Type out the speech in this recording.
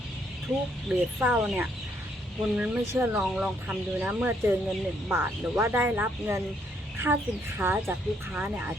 ทุกข์หรือเศร้าเนี่ย คุณไม่เชื่อลองทำดูนะ เมื่อเจอเงิน1 บาท หรือว่าได้รับเงินค่าสินค้าจากลูกค้าเนี่ยอาจ